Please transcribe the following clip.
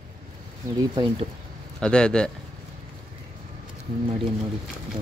ನೋಡಿ ಈ ಪಾಯಿಂಟು. ಅದೇ ಅದೇ. ಹಿಂಗೆ ಮಾಡಿ ನೋಡಿ.